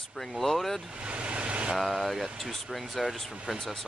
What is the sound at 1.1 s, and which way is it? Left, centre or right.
Vehicle, right.